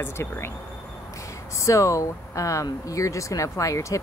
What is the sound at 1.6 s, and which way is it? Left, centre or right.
Speech, left.